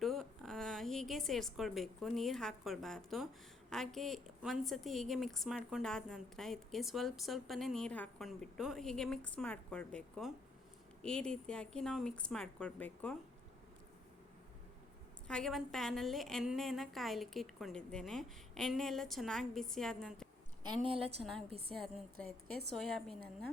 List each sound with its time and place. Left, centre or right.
0.0 s a woman's voice: centre
15.3 s a woman's voice: centre
20.8 s a woman's voice: centre
21.7 s a woman's voice: centre